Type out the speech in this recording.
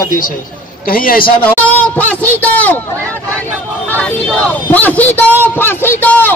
देश है, कहीं ऐसा ना हो। फांसी दो, फांसी दो, फांसी दो।